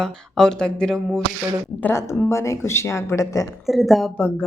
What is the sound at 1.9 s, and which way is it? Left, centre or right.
Speech, left.